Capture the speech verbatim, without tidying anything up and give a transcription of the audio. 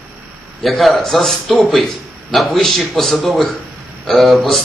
Яка заступить на вищих посадових е, постах.